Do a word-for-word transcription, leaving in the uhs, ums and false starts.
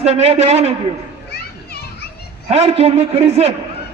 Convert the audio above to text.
İzlemeye devam ediyor. Her türlü krizi,